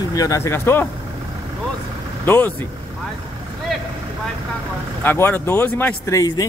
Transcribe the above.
Milionário, você gastou? 12. 12? Mais 3, que vai ficar agora. Agora 12 mais 3, né?